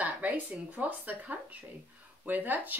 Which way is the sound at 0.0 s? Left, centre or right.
Right.